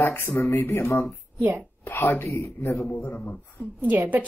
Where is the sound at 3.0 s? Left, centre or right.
Left.